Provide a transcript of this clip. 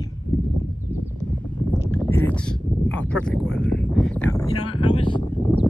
And it's, oh, perfect weather. Now, you know, I was